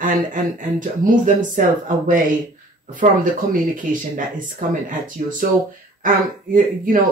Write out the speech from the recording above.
and move themselves away from the communication that is coming at you. So,